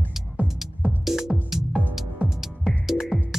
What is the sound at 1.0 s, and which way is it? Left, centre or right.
Music, centre.